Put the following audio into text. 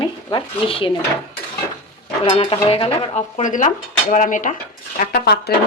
এবার মিশিয়ে নেব। তো রান্নাটা হয়ে গেল, এবার অফ করে দিলাম। এবার আমি এটা একটা পাত্রের